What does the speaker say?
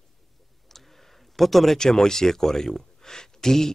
Potom reče Mojsije Koreju: Ti